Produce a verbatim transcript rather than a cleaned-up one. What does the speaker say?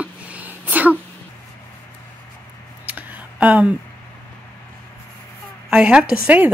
So, Um, I have to say,